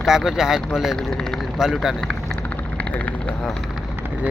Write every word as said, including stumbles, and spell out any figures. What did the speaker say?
কাগজে হাত বলে এগুলি, বালু টানে এগুলি। হ্যাঁ।